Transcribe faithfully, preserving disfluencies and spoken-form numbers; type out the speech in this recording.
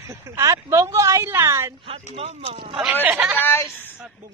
At Bongo Island. Hot mama. Alright, guys.